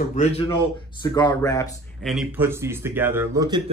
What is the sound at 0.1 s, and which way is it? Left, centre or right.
A man's voice, left.